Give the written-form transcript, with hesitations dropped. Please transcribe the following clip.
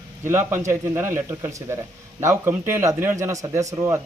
ಜಿಲ್ಲಾ ಪಂಚಾಯತಿಯಿಂದನೇ ಲೆಟ್ರ್ ಕಳಿಸಿದ್ದಾರೆ. ನಾವು ಕಮಿಟಿಯಲ್ಲಿ 17 ಜನ ಸದಸ್ಯರು.